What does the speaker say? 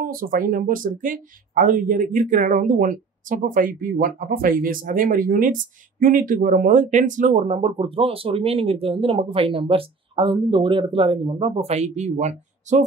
So 5 numbers இருக்குது, அது இருக்கிற இடம் வந்து 1. ஸோ அப்போ 5P1, அப்போ 5S. அதே மாதிரி யூனிட்டுக்கு வரும்போது டென்ஸில் ஒரு நம்பர் கொடுத்துரும். ஸோ ரிமைனிங் இருக்கிறது வந்து நமக்கு 5 நம்பர்ஸ், அது வந்து இந்த ஒரு இடத்துல அரேஞ்ச் பண்ணுறோம். அப்போ 5P1. So